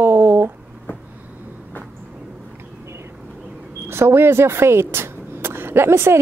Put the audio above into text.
So where's your faith? Let me say